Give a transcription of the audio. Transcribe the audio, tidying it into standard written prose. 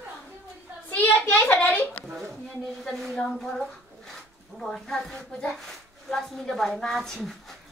सिया त्यही छ ड्याडी। यहाँनिर त मिलाउनु पर्यो। भर्ना पूजा लक्ष्मीले भरे मार्छिन्।